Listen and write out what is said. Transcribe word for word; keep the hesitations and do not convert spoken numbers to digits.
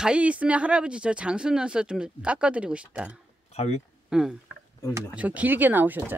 가위 있으면 할아버지 저 장수 눈썹 좀 깎아드리고 싶다. 가위? 응. 저 길게 나오셨잖아.